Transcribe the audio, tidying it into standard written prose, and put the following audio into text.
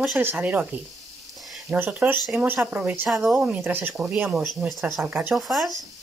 El salero aquí. Nosotros hemos aprovechado mientras escurríamos nuestras alcachofas.